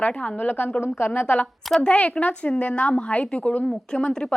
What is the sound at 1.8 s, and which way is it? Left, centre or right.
A woman's voice, left.